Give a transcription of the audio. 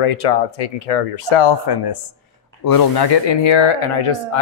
Great job taking care of yourself and this little nugget in here. And I